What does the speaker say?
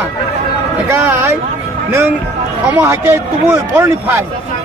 Hikai nwng omo haikhe tubui boroni phai.